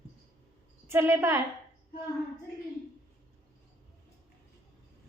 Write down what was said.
चले बाळ. हा हा, चल की.